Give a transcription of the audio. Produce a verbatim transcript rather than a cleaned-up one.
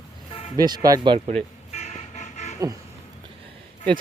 বেশ কয়েকবার করে।